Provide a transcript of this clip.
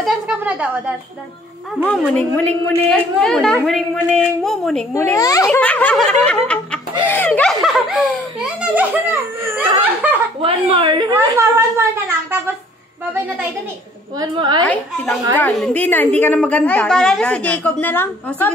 Dance ka muna daw. Dance, dance. Mumuning, muning, muning, mumuning, muning, muning, mumuning, muning, muning. Yan na, yan na. One more. One more na lang. Tapos, babay na tayo. Dali. One more. Ay, tinanggal. Hindi na, hindi ka na maganda. Ay, bala na si Jacob na lang. Oh, sige.